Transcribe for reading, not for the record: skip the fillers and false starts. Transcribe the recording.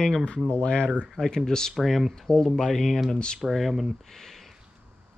Hang them from the ladder. I can just spray them, hold them by hand and spray them, and